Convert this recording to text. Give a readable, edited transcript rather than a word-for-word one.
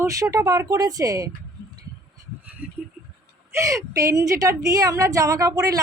রহস্যটা বার করেছে। পেন যেটা দিয়ে আমরা জামা কাপড়ে।